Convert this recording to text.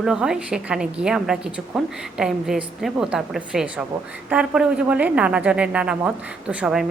হয়, সেখানে গিয়ে আমরা কিছুক্ষণ টাইম রেস্ট নেব, তারপরে ফ্রেশ হব। তারপরে ওই যে বলে নানা জনের নানা মত, তো সবাই।